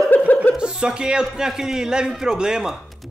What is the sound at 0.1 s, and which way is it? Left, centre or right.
Chuckle, left.